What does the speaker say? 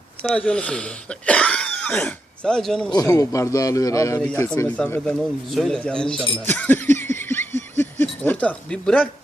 Sadece onu söyle. Sadece onu mu söyle? Oğlum o bardağı alıyor ayağını Abi böyle yakın keselim. mesafeden olmuyor. Millet yanlış Söyle, elini anlar. Ortak bir bırak.